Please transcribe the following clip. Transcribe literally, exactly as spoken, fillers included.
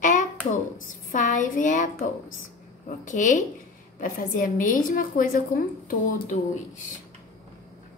Apples, five apples, ok? Vai fazer a mesma coisa com todos.